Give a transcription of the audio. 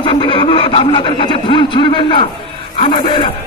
থেকে অনুরোধ, আপনাদের কাছে ফুল ছুড়বেন না। আমাদের।